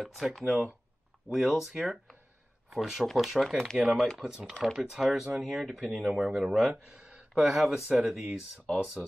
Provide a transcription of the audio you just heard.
Tekno wheels here for a short course truck. Again, I might put some carpet tires on here depending on where I'm going to run. But I have a set of these also.